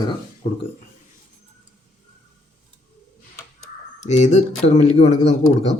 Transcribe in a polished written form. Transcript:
കൊടുക്കുക. ഏത് ടെർമിനലിലേക്ക് വേണമെങ്കിൽ നമുക്ക് കൊടുക്കാം.